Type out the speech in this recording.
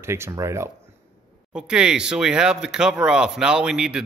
Takes them right out. Okay, so we have the cover off. Now we need to